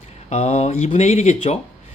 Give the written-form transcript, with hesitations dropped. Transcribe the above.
2분의 1이겠죠.